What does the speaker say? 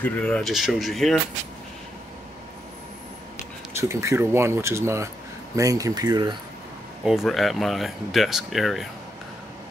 Computer that I just showed you here to computer one, which is my main computer over at my desk area.